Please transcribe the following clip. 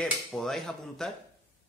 Que podáis apuntar.